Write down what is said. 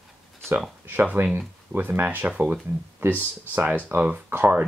So shuffling with a Masshuffle with this size of card.